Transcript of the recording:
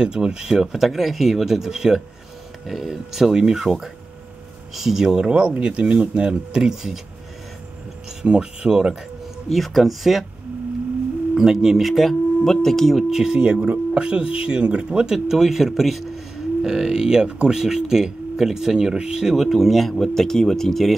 Это вот все фотографии, вот это все, целый мешок. Сидел, рвал где-то минут, наверное, 30, может, 40. И в конце, на дне мешка, вот такие вот часы. Я говорю, а что за часы? Он говорит, вот это твой сюрприз. Я в курсе, что ты коллекционируешь часы. Вот у меня вот такие вот интересные.